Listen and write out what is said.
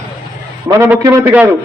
మన ముఖ్యమంత్రి గారు.